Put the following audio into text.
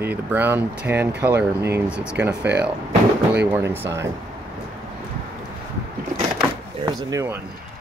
The brown tan color means it's gonna fail. Early warning sign. Here's a new one.